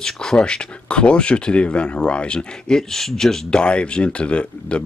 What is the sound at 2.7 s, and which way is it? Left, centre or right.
Speech, centre.